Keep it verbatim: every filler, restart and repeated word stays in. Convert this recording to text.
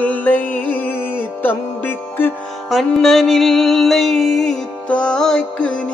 தம்பிக்கு அண்ணனில்லை, தாய்க்கு.